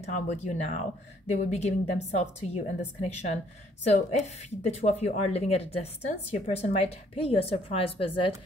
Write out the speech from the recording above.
Time with you now. They will be giving themselves to you in this connection. So if the two of you are living at a distance, your person might pay you a surprise visit.